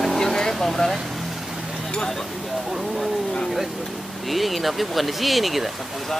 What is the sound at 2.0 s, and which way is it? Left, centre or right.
Speech, centre.